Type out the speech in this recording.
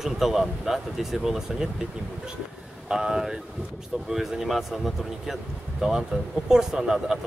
Нужен талант, да, тут если голоса нет, петь не будешь. А чтобы заниматься на турнике, таланта, упорство надо, а.